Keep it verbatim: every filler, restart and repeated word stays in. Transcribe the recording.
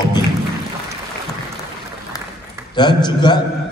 Kopi. Dan juga